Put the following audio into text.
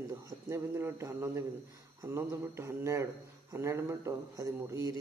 ಬಿಂದು, 10ನೇ ಬಿಂದು ಬಿಟ್ಟು 11ನೇ ಬಿಂದು, 11 ಬಿಟ್ಟು 12, 12 ಬಿಟ್ಟು 13, ಈ ರೀತಿ.